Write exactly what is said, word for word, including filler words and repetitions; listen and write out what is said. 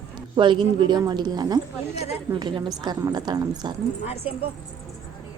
ಒಳಗಿನ ವಿಡಿಯೋ ಮಾಡಿಲ್ಲ ನಾನು. ನೋಡ್ರಿ, ನಮಸ್ಕಾರ ಮಾಡತ್ತಾಳ ನಮ್ಮ ಸಾನು.